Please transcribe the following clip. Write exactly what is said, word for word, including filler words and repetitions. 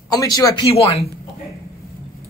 I'll meet you at P one. Okay.